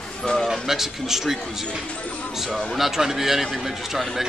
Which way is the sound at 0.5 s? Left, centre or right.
Centre.